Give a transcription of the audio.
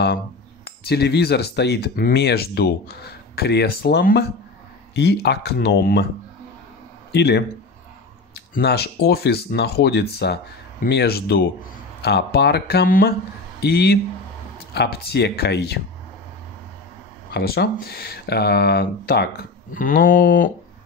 Телевизор стоит между креслом и окном. Или наш офис находится между парком и аптекой. Хорошо? Так, ну.